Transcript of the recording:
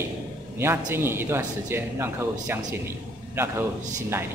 你要经营一段时间，让客户相信你，让客户信赖你。